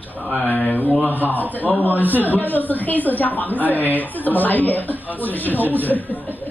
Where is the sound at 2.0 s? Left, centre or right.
Right.